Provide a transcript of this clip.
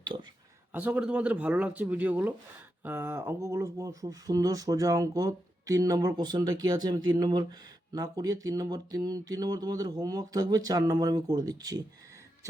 উত্তর। আশা করি তোমাদের ভালো লাগছে ভিডিওগুলো, অঙ্কগুলো খুব সুন্দর সোজা অঙ্ক। 3 নম্বর কোশ্চেনটা কী আছে, আমি 3 নম্বর না করিয়ে 3 নম্বর তোমাদের হোমওয়ার্ক থাকবে, 4 নম্বর আমি করে দিচ্ছি।